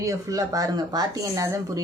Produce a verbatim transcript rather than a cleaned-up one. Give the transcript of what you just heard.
Video ஃபுல்லாக பாருங்கள், பார்த்தீங்கன்னா தான் புரியும்.